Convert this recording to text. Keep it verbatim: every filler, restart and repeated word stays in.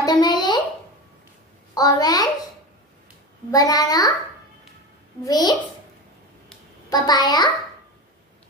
Watermelon, orange, banana, grapes, papaya.